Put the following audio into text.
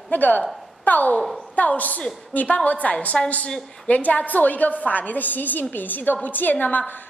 那个道士，你帮我斩三尸，人家做一个法，你的习性秉性都不见了吗？